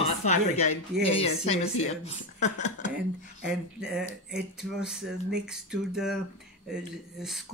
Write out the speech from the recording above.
Fire brigade. Yes, yeah, same as here. And it was next to the school.